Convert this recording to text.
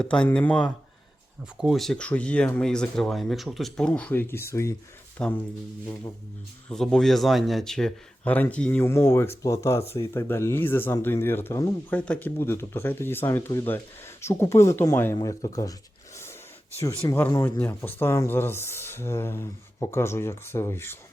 Питань нема. В когось, якщо є, ми їх закриваємо. Якщо хтось порушує якісь свої там зобов'язання чи гарантійні умови експлуатації і так далі, лізе сам до інвертора, ну хай так і буде, тобто хай тоді сам відповідає. Що купили, то маємо, як то кажуть. Все, всім гарного дня. Поставимо зараз, покажу, як все вийшло.